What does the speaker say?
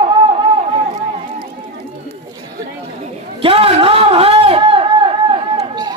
क्या नाम है?